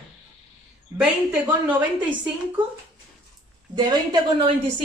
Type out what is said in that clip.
20,95. De 20,95.